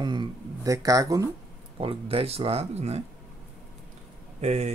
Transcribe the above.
Um decágono, póligono de 10 lados, né?